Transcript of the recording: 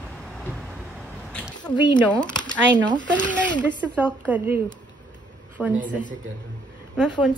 We know, I know, पर मैं इधर से व्लॉग कर रही हूँ फोन से। मैं फोन।